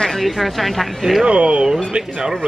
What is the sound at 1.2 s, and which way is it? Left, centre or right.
Speech, right.